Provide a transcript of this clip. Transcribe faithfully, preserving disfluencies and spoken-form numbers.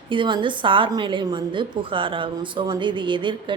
இது வந்து சார் மேலேயும் வந்து புகாராகும். ஸோ வந்து இது எதிர்க்க.